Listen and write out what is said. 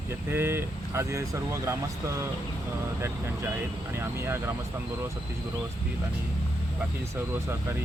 येथे आज हे सर्व ग्रामस्थ त्या ठिकाणचे आहेत आणि आम्ही या ग्रामस्थांबरोबर सतीश गुरव असतील आणि बाकी सर्व सहकारी.